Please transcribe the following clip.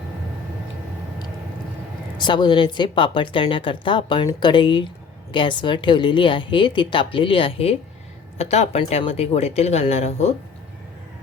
साबुदाण्याचे पापड तळण्याकरता आपण कढई गॅसवर ठेवलेली आहे, ती तापलेली आहे. आता आपण त्यामध्ये गोडे तेल घालणार आहोत.